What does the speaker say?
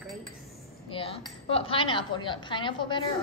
Grapes. Yeah. What about pineapple? Do you like pineapple better?